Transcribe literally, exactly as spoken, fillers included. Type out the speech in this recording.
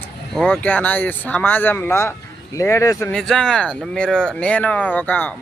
Okay అన్న, ఈ సమాజంలో లేడీస్ నిజంగా మీరు, నేను ఒక.